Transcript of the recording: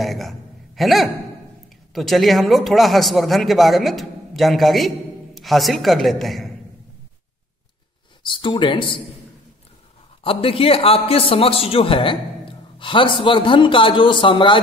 जाएगा, है ना। तो चलिए हम लोग थोड़ा हर्षवर्धन के बारे में जानकारी हासिल कर लेते हैं। स्टूडेंट्स, अब देखिए आपके समक्ष जो है हर्षवर्धन का जो साम्राज्य।